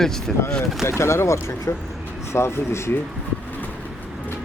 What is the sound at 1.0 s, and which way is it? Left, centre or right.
Speech, left.